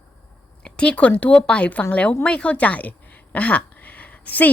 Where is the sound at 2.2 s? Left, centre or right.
Centre.